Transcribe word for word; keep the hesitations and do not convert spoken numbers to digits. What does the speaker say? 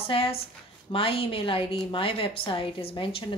Process. My email I D, my website is mentioned.